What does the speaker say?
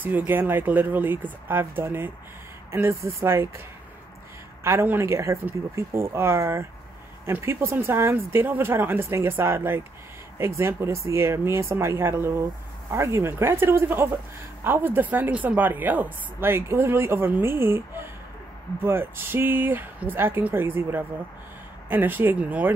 You again, like literally, because I've done it. And it's just like, I don't want to get hurt from people. People sometimes, they don't even try to understand your side. Like, example, this year, me and somebody had a little argument. Granted, it was even over, I was defending somebody else. Like, it wasn't really over me, but she was acting crazy, whatever. And then she ignored